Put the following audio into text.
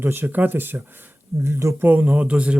Дочекатися до повного дозрівання.